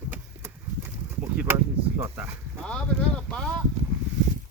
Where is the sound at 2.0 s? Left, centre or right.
Right.